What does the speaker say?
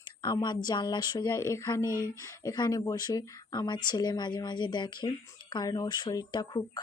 আমার জানলার সোজা এখানে বসে আমার ছেলে মাঝে মাঝে দেখে, কারণ ওর শরীরটা খুব।